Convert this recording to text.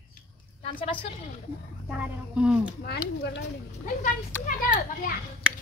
गामसाबा सोर। मानो हुगारलायदों?